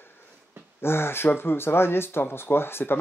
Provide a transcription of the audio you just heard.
Je suis un peu. Ça va Agnès, tu en penses quoi? C'est pas mal.